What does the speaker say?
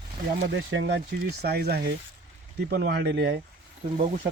यामध्ये शेंगांची जी साईज आहे ती पण वाढलेली आहे. तुम्ही बघू शकता.